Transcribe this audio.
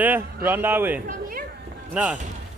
Yeah, run that way. From here? Nah.